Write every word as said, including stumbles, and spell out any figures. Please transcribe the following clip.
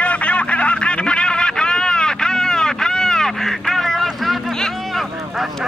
بيوك العقيد منير وتا تا تا تا يا سادة.